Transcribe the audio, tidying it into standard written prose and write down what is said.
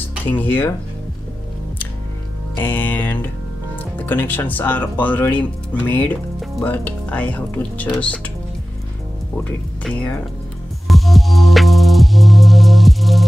Thing here, and the connections are already made, but I have to just put it there.